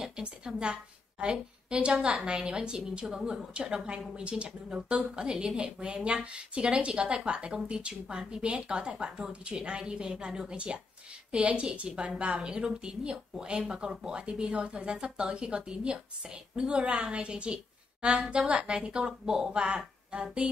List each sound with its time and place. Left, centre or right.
0.0 s a woman's voice: centre
3.5 s speech: centre